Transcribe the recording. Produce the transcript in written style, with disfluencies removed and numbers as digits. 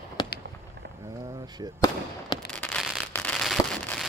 Oh, shit.